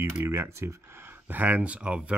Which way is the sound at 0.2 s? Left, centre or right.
Right.